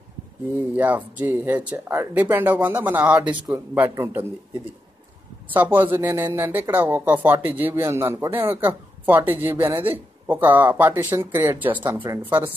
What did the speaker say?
E F G H depend upon the మన hard disk బట్టి ఉంటుంది ఇది. సపోజ్ నేను ఏంటంటే ఇక్కడ ఒక 40 GB ఉందనుకో, నేను ఒక 40 GB అనేది ఒక పార్టీషన్ క్రియేట్ చేస్తాను ఫ్రెండ్. ఫర్.